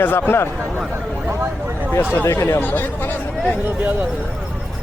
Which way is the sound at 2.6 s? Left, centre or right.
Left.